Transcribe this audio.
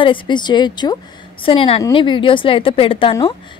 Recipes చేయొచ్చు. So నేను అన్ని వీడియోస్లో అయితే పెడతాను.